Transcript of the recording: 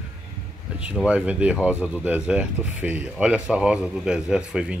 A gente não vai vender rosa do deserto feia. Olha essa rosa do deserto, foi